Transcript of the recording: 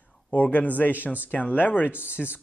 Organizations can leverage Cisco